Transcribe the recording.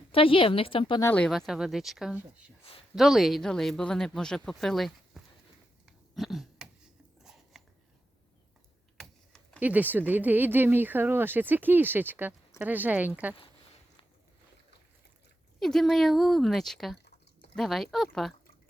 Та є, в них там поналива та водичка. Щас, щас. Долий, долий, бо вони, може, попили. Іди сюди, іди, іди, мій хороший, це кішечка, риженька. Іди, моя умничка. Давай, опа.